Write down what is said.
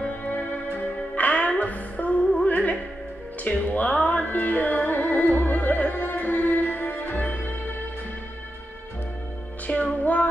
I'm a fool to want you. To want.